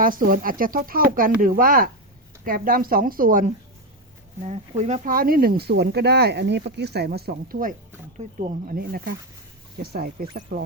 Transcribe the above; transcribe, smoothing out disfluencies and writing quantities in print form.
ส่วนอาจจะเท่าๆกันหรือว่าแกลบดำ2ส่วน นะขุยมะพร้าวนี่1ส่วนก็ได้ อันนี้ป้ากิ๊กใส่มา2ถ้วย2ถ้วยตวงอันนี้นะคะ จะใส่ไปสัก